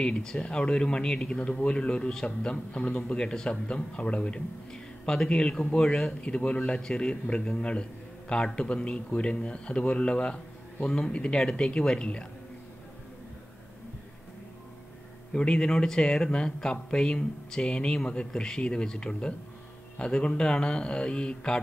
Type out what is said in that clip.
ഇടിച്ച് അവിടെ ഒരു മണി അടിക്കുന്നത് പോലുള്ളൊരു ശബ്ദം, നമ്മൾ മുമ്പ് കേട്ട ശബ്ദം അവിടെ വരും. അപ്പോൾ അത് കേൾക്കുമ്പോൾ ഇതുപോലുള്ള ചെറിയ മൃഗങ്ങൾ, കാട്ടുപന്നി, കുരങ്ങ് അതുപോലുള്ളവ ഒന്നും ഇതിന്റെ അടുത്തേക്ക് വരില്ല. ഇവിടെ ഇതിനോട് ചേർന്ന് കപ്പയും ചേനയുമൊക്കെ കൃഷി ചെയ്ത് വെച്ചിട്ടുണ്ട്. അതുകൊണ്ടാണ് ഈ.